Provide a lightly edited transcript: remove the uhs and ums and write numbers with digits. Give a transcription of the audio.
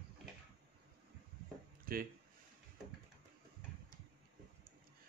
Okay.